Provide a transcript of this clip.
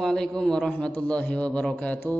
Assalamualaikum warahmatullahi wabarakatuh.